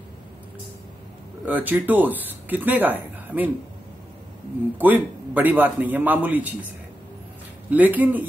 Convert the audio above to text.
Cheetos कितने का आएगा? I mean, कोई बड़ी बात नहीं है, मामूली चीज है। लेकिन।